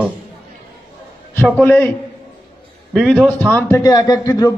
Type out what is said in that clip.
সকলেই বিবিধ স্থান থেকে এক একটি দ্রব্য।